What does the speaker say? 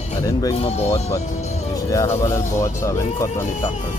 I didn't bring my board, but usually I have a little board, so I went cut on the tackle.